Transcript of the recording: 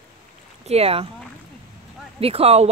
Yeah, we call.